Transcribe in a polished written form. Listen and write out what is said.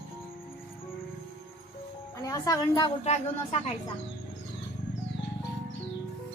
आणि असा गंडा गोटा घेऊन असा खायचा.